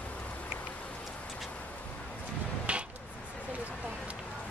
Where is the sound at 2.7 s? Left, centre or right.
Right.